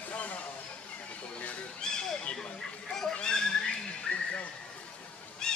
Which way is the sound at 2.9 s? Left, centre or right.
Centre.